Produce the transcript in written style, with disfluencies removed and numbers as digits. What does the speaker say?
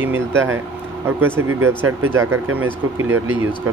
मिलता है और कोई से भी वेबसाइट पे जा कर के मैं इसको क्लियरली यूज़ कर।